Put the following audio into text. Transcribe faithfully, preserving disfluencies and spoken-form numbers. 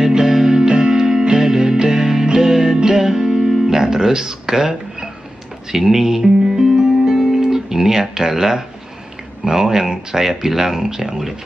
Da da da da da da da. Nah, terus ke sini. Ini adalah mau yang saya bilang, saya boleh.